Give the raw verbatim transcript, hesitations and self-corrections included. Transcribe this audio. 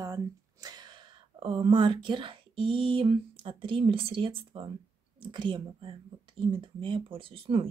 Маркер и от Риммель средство кремовое. Вот ими двумя я пользуюсь. Ну,